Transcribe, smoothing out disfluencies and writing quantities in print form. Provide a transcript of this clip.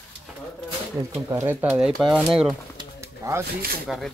Es con carreta de ahí para allá, negro. Ah, sí, con carreta.